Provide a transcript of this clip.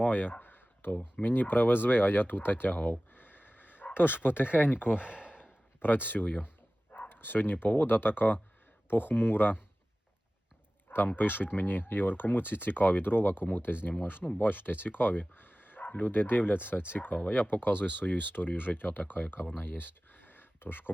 Немає, то мені привезли, а я тут тягав. Тож потихеньку працюю. Сьогодні погода така похмура. Там пишуть мені: "Ігор, кому ці цікаві дрова, кому ти знімаєш?" Ну, бачите, цікаві. Люди дивляться, цікаво. Я показую свою історію життя, така, яка вона є. Тож,